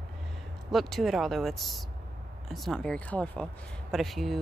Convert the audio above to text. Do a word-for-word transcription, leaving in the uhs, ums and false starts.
look to it, although it's it's not very colorful. But if you